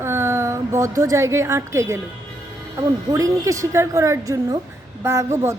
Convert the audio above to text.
বদ্ধ জায়গায় আটকে গেল এবং হরিণকে শিকার করার জন্য বাঘও বদ্ধ।